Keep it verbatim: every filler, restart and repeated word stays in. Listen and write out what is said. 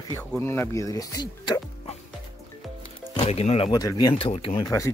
Fijo con una piedrecita para que no la bote el viento, porque es muy fácil.